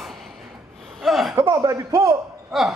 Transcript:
Come on, baby, pull.